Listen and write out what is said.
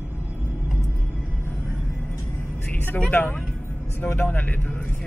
Sige, slow down. Slow down a little.